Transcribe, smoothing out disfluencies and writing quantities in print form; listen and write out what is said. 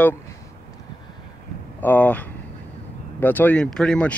That's all you pretty much